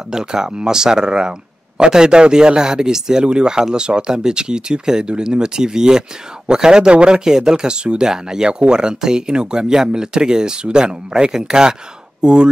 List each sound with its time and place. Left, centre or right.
0.1 s speech: right
7.2 s speech: right
8.1 s speech: centre
8.5 s speech: right